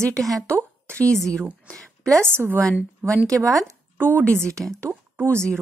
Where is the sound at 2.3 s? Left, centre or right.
Right.